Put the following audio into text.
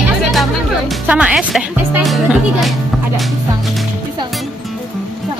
Ada taman guys. Sama es teh. Es teh berarti tiga ya? Ada pisang. Pisang.